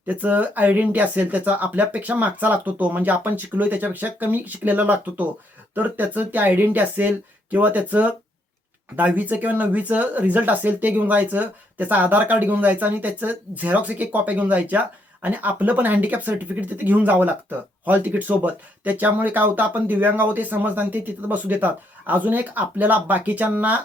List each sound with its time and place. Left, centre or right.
0.1 s speech: right